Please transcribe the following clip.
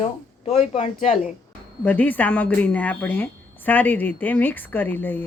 તોય પણ ચાલે. બધી સામગ્રીને આપણે સારી રીતે મિક્સ કરી લઈએ.